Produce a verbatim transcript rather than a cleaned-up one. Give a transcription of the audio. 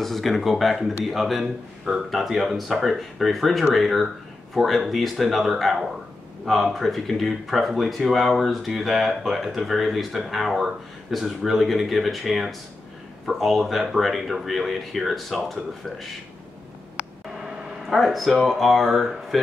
This is gonna go back into the oven, or not the oven, sorry, the refrigerator for at least another hour. Um, if you can do preferably two hours, do that, but at the very least an hour. This is really gonna give a chance for all of that breading to really adhere itself to the fish. All right, so our fish